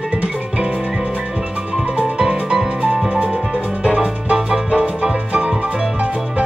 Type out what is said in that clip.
(no speech)